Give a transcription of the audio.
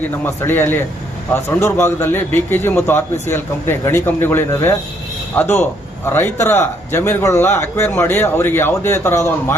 ನಮ್ಮ ಸ್ಥಳೀಯಲ್ಲಿ ಸಂಡೂರು ಭಾಗದಲ್ಲಿ BKG ಮತ್ತು RPCL company ಗಣಿ ಕಂಪ್ನಿಗಳಿದ್ದಾವೆ. ಅದು ರೈತರ ಜಮೀನುಗಳನ್ನ ಅಕ್ವೈರ್ ಮಾಡಿ ಅವರಿಗೆ ಯಾವುದೇ ತರಹದ ಒಂದು.